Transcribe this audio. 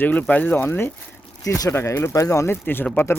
এগুলো price only 300 টাকা। এগুলো প্রাইস অনলি 300 টাকা। পাতার।